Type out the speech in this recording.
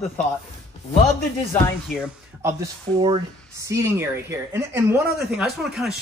The thought, love the design here of this forward seating area here. And one other thing, I just want to kind of